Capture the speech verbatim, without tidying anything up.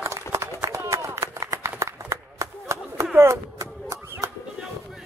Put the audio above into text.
Peter!